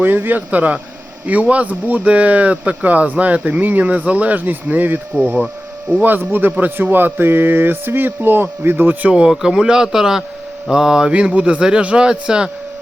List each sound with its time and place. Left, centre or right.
0.0 s speech: right
9.0 s a man's voice: centre